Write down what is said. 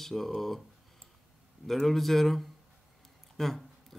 So that will be 0. Yeah.